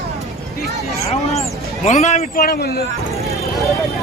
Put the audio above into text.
म्हणून आम्ही तोडा म्हणलो.